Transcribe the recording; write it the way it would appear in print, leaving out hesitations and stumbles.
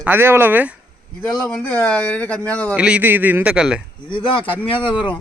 அது எவ்வளவு? இதெல்லாம் வந்து ரேட்டு கம்மியாக தான் வரும். இல்லை, இது இந்த கல். இதுதான் கம்மியாக தான் வரும்.